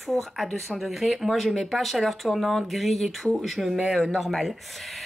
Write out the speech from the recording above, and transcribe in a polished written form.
Four à 200 degrés. Moi, je mets pas chaleur tournante, grille et tout. Je mets normal.